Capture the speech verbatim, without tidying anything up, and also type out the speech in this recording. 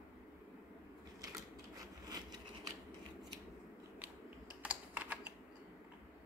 (no speech)